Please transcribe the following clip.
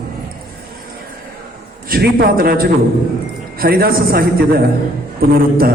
ಶ್ರೀಪಾದರಾಜರು ಹರಿದಾಸ ಸಾಹಿತ್ಯದ ಪುನರುತ್ಥಾನ.